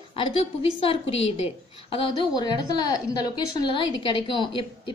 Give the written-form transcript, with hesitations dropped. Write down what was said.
அடுத்து புவிசார் குறியீடு, அதாவது ஒரு இடத்துல இந்த லொக்கேஷனில் தான் இது கிடைக்கும்.